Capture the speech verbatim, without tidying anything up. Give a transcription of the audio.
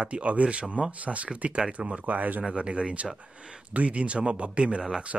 राति अबेरसम्म सांस्कृतिक कार्यक्रमहरूको आयोजना गर्ने गरिन्छ। दुई दिनसम्म भव्य मेला लाग्छ।